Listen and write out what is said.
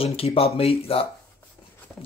In kebab meat, that.